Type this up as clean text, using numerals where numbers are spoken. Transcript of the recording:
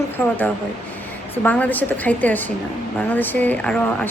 খাওয়া দাওয়া হয়। তো বাংলাদেশে তো খাইতে আসি না, বাংলাদেশে আরও।